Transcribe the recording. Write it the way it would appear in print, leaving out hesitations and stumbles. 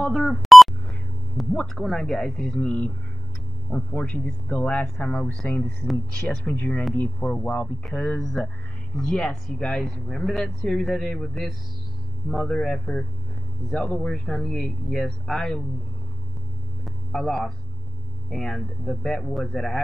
Mother. What's going on, guys? It is me. Unfortunately, this is the last time I was saying this is me, Chessman Jr. 98, for a while because, yes, you guys remember that series I did with this mother effer, Zelda Warriors 98? Yes, I lost, and the bet was that I